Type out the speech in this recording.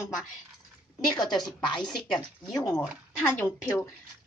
法，呢個就是白色嘅。如果我他用漂。